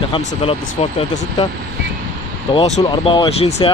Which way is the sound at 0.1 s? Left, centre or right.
Left.